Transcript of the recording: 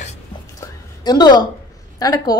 എന്തുവാ?